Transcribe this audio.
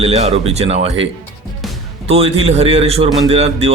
आरोपीचे नाव आहे. तो येथील हरिहरेश्वर मंदिरात दिवा.